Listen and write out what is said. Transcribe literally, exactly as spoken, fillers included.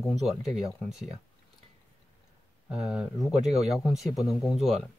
工作了，这个遥控器啊，呃，如果这个遥控器不能工作了。